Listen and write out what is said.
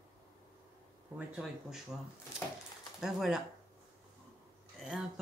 Pour mettre sur les pochoirs. Ben voilà. Un